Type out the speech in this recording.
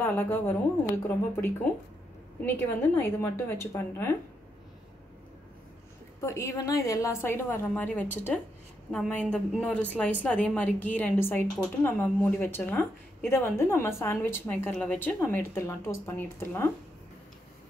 அழகாக வரும், உங்களுக்கு ரொம்ப பிடிக்கும். இன்றைக்கி வந்து நான் இது மட்டும் வச்சு பண்ணுறேன். இப்போ ஈவனாக இது எல்லா சைடும் வர்ற மாதிரி வச்சுட்டு நம்ம இந்த இன்னொரு ஸ்லைஸில் அதே மாதிரி கீ ரெண்டு சைட் போட்டு நம்ம மூடி வச்சிடலாம். இதை வந்து நம்ம சாண்ட்விச் மேக்கரில் வச்சு நம்ம எடுத்துடலாம், டோஸ்ட் பண்ணி எடுத்துடலாம்.